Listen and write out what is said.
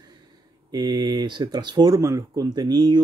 Se transforman los contenidos.